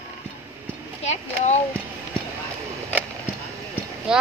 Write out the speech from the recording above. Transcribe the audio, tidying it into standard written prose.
Sát vô.